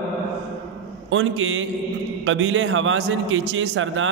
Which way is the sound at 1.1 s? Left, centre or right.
Right.